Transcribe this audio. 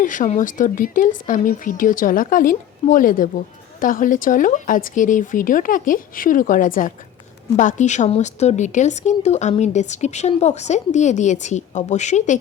সমস্ত ডিটেলস আমি ভিডিও চলাকালীন বলে দেব। তাহলে চলো আজকের এই ভিডিওটাকে শুরু করা যাক। বাকি সমস্ত ডিটেলস কিন্তু আমি ডেসক্রিপশন বক্সে দিয়ে দিয়েছি, অবশ্যই।